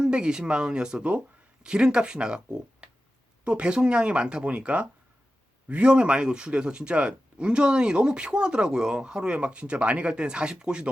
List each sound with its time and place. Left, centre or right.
0.0 s speech: centre